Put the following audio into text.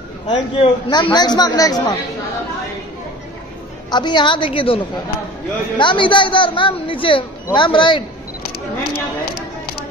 Thank you. Ma'am next mark, next mark. अभी यहाँ देखिए दोनों को। मैम इधर इधर, मैम नीचे, मैम राइट।